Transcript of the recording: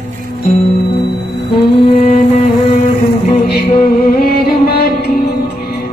আমার দেশের মাটি।